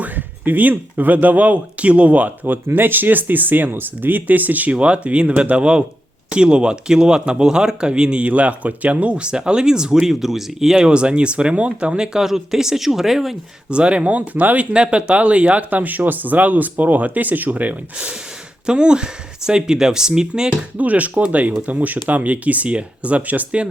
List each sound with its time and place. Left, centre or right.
0.0 s speech: right
4.7 s speech: right
8.2 s speech: right; by 10.0 s centre
10.0 s speech: centre
10.8 s speech: right
12.1 s speech: centre
13.7 s speech: right
15.7 s speech: right
18.6 s speech: right
20.7 s speech: right